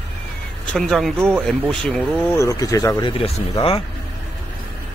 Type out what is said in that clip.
천장도 엠보싱으로 이렇게 제작을 해드렸습니다.